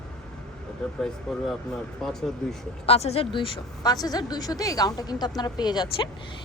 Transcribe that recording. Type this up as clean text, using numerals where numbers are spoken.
এটার প্রাইস পড়বে আপনার 5200। 5200। 5200-তে এই গাউনটা কিন্তু আপনারা পেয়ে যাচ্ছেন।